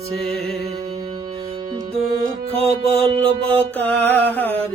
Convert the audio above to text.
দুঃখ বলবো কাহারে।